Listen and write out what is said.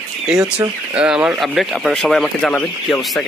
এই হচ্ছে আমার আপডেট। আপনারা সবাই আমাকে জানাবেন কি অবস্থা।